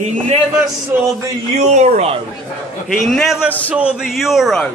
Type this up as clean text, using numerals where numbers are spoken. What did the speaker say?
He never saw the euro. He never saw the euro.